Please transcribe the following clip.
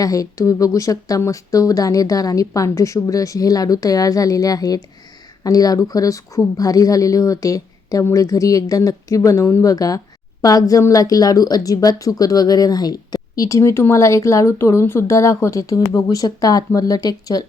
आहेत. तुम्ही बघू शकता, मस्त दाणेदार आणि पांढरे शुभ्र असे हे लाडू तयार झालेले आहेत आणि लाडू खरंच खूप भारी झालेले होते. त्यामुळे घरी एकदा नक्की बनवून बघा. पाक जमला की लाडू अजिबात चुकत वगैरे नाही. इथे मी तुम्हाला एक लाडू तोडून सुद्धा दाखवते. तुम्ही बघू शकता आतमधलं टेक्चर.